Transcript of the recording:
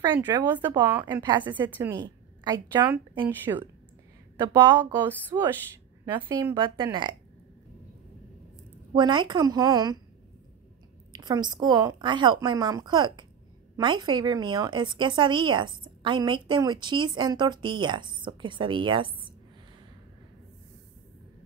Friend dribbles the ball and passes it to me. I jump and shoot. The ball goes swoosh, nothing but the net. When I come home from school, I help my mom cook. My favorite meal is quesadillas. I make them with cheese and tortillas. So quesadillas.